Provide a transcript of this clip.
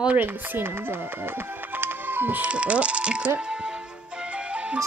Already seen them, but like, oh, okay.